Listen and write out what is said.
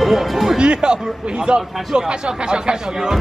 Yeah, bro. Wait, he's up. Yo, cash out, cash out, cash out. You're up.